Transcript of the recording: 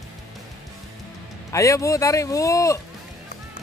Ayo Bu, tarik Bu.